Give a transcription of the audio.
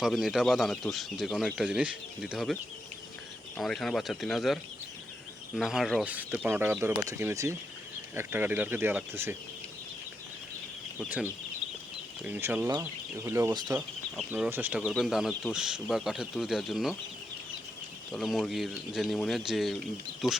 পাবেন এটা বা ধানের তুষ, যে কোনো একটা জিনিস দিতে হবে। আমার এখানে বাচ্চা 3000, নাহার রস 53 টাকার দরে বাচ্চা কিনেছি, 1 টাকা ডিলারকে দেওয়া লাগতেছে, বুঝছেন? তো ইনশাল্লাহ এ হলো অবস্থা। আপনারাও চেষ্টা করবেন ধানের তুষ বা কাঠের তুষ দেওয়ার জন্য, তাহলে মুরগির যে নিউমোনিয়ার যে তুষ।